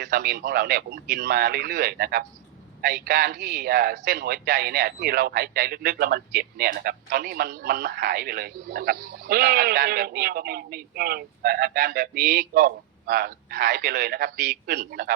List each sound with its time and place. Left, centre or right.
0.0 s a man's voice: right